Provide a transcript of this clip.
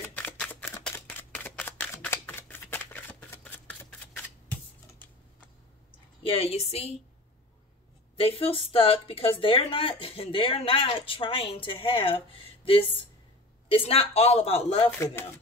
Yeah, you see, they feel stuck because they're not trying to have this. It's not all about love for them.